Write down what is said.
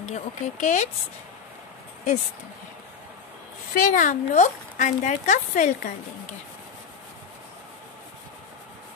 Okay kids, इस तरह फिर हम लोग अंदर का फिल कर लेंगे।